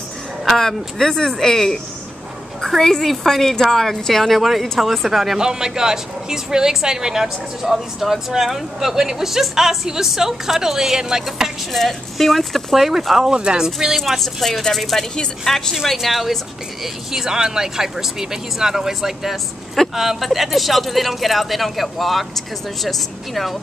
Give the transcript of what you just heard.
This is a crazy funny dog, Jana. Why don't you tell us about him? Oh my gosh, he's really excited right now just because there's all these dogs around. But when it was just us, he was so cuddly and like affectionate. He wants to play with all of them. Just really wants to play with everybody. He's actually right now he's on like hyper speed, but he's not always like this. But at the shelter, they don't get out, they don't get walked because there's just, you know,